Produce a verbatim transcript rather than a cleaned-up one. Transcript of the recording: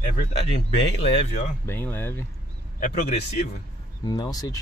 É verdade, hein? Bem leve, ó. Bem leve. É progressiva? Não sei te